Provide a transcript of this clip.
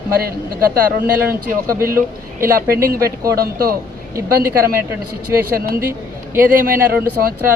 మరి గత 2 నెలల నుంచి ఒక బిల్లు ఇలా పెండింగ్ పెట్టుకోవడంతో ఇబ్బందికరమైనటువంటి సిచ్యువేషన్ ఉంది. ఏదేమైనా 2 సంవత్సరాలు.